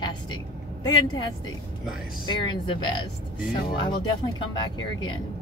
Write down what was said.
Fantastic. Fantastic. Nice. Barron's the best. Yeah. So I will definitely come back here again.